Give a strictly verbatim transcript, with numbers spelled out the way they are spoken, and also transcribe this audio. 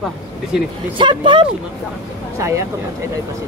Di sini. Satpam. Saya kepercayaan dari presiden.